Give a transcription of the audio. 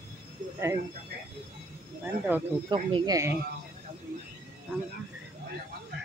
Đây, bán đồ thủ công mỹ nghệ.